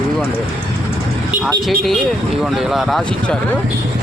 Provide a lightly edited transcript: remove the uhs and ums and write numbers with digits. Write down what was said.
ఇదిగోండి ఆ చీటీ, ఇదిగోండి ఇలా రాసి ఇచ్చారు.